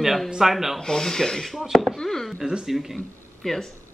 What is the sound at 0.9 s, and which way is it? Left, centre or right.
Speech, centre.